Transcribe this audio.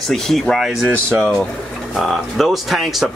The heat rises, so those tanks up